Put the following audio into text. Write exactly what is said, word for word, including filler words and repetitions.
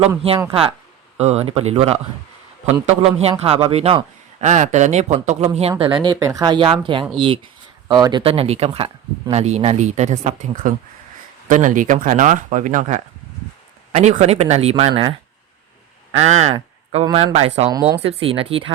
ลมเฮียงค่ะ เออ นี่ปริรู้แล้ว ฝนตกลมเฮียงค่ะบาบี้น้องอ่า แต่ละนี่ฝนตกลมเฮียงแต่ละนี่เป็นค่ายามแข็งอีก เออเดี๋ยวเต้นนาลีกัมค่ะ นาลีนาลีเต้นเทซับแทงเครื่อง เต้นนาลีกัมค่ะเนาะบาบี้น้องค่ะ อันนี้คนนี้เป็นนาลีมานะ อ่า ก็ประมาณบ่ายสองโมงสิบสี่นาที